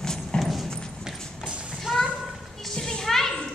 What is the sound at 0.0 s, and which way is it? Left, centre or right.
Clip-clop, centre.